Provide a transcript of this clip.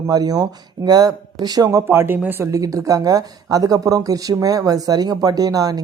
மாதிரியும் இங்கே கிறிஷ் அவங்க பாட்டியுமே சொல்லிக்கிட்டு இருக்காங்க. அதுக்கப்புறம் கிறிஷுமே சரிங்க பாட்டி, நான்.